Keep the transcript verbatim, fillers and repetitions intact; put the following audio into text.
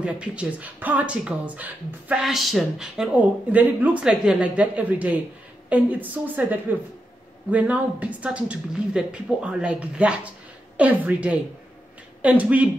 Their pictures, party girls, fashion, and all. And then it looks like they're like that every day. And it's so sad that we've we're now starting to believe that people are like that every day. And we.